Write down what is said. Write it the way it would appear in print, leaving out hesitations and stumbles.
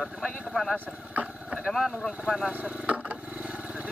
Cuma iki kepanasan. Nek emang urung kepanasan. Jadi.